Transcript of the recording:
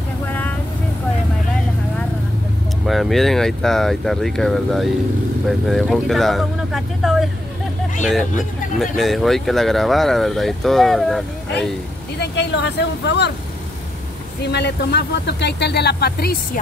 Que fuera el circo de Mayra, las agarran las personas. Bueno, miren, ahí está rica, ¿verdad? Y pues me dejó que la... Con unos cachitos, me dejó ahí que la grabara, ¿verdad? Y todo, ¿verdad? Ahí. Dicen que ahí los hace un favor. Si me le toma foto, que ahí está el de la Patricia.